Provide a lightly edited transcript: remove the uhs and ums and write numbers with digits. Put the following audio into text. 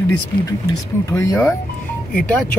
Dispute হয়ে যাওয়ায় এটা।